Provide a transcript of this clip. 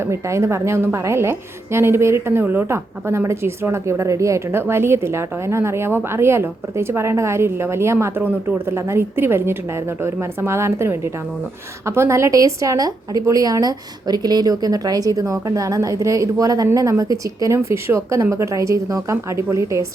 മിഠായി എന്ന് പറഞ്ഞാൽ ഒന്നും പറയല്ലേ, ഞാൻ അതിന്റെ പേരിട്ടെന്നേ ഉള്ളൂ കേട്ടോ. അപ്പോൾ നമ്മുടെ ചീസ് റോളൊക്കെ ഇവിടെ റെഡി ആയിട്ടുണ്ട്. വലിയത്തില്ല കേട്ടോ, എന്നാണെന്നറിയാമോ? അറിയാലോ, പ്രത്യേകിച്ച് പറയേണ്ട കാര്യമില്ലല്ലോ. വലിയ മാത്രം ഒന്നും ഇട്ട് കൊടുത്തില്ല, എന്നാലും ഇത്തിരി വലിഞ്ഞിട്ടുണ്ടായിരുന്നു കേട്ടോ, ഒരു മനസ്സമാധാനത്തിന് വേണ്ടിയിട്ടാണെന്ന് തോന്നുന്നു. അപ്പോൾ നല്ല ടേസ്റ്റാണ്, അടിപൊളിയാണ്. ഒരിക്കലേലും ഒക്കെ ഒന്ന് ട്രൈ ചെയ്ത് നോക്കേണ്ടതാണ്. ഇതിൽ ഇതുപോലെ തന്നെ നമുക്ക് ചിക്കനും ഫിഷും ഒക്കെ നമുക്ക് ട്രൈ ചെയ്ത് നോക്കാം. അടിപൊളി ടേസ്റ്റ്.